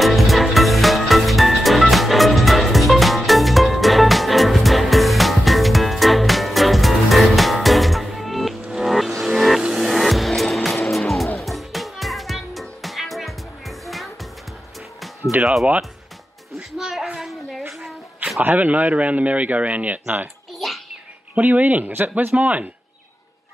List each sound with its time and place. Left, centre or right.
0.0 s music: centre
9.6 s music: centre
9.8 s music: centre
16.7 s a sound: centre
18.4 s speech: right
20.5 s a sound: centre
21.4 s speech: right